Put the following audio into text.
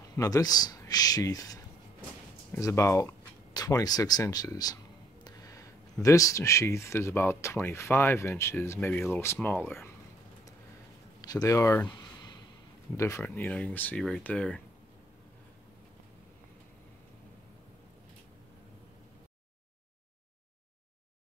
Now this sheath is about 26 inches. This sheath is about 25 inches, maybe a little smaller. So they are different, you can see right there.